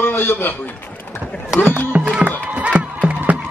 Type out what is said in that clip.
Madaxweyne dowladii buu.